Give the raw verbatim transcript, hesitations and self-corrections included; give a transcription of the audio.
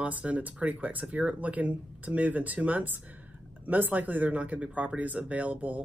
Austin, it's pretty quick. So if you're looking to move in two months, most likely there are not gonna be properties available.